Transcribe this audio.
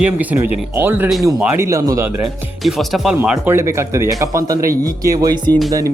PM Kisan ಯೋಜನೆ already ನೀವು ಮಾಡಿಲ್ಲ ಅನ್ನೋದಾದರೆ ನೀವು first of all ಮಾಡ್ಕೊಳ್ಳೇಬೇಕಾಗ್ತದೆ. ಯಾಕಪ್ಪ ಅಂತಂದರೆ eKYCಯಿಂದ.